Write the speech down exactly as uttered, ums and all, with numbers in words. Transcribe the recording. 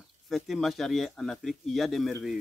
Faites marche arrière en Afrique, il y a des merveilleux.